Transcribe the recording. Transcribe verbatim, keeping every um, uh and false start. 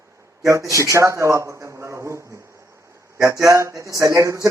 किंवा ते शिक्षणाचा वापर त्या मुलाला होत नाही. त्याच्या त्याच्या सॅलरीनुसार.